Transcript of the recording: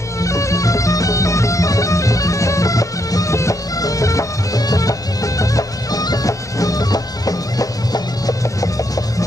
(no speech)